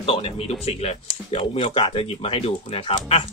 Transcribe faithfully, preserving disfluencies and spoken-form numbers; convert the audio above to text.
โตะเนี่ยมีทุกสีเลย เดี๋ยวมีโอกาสจะหยิบมาให้ดูนะครับอ่ะ